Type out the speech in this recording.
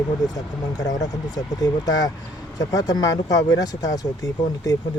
Bhavatu sabbamaṅgalaṃ, rakkhantu sabbadevatā, sabbadhammānubhāvena sadā sotthī bhavantu te. Bhavatu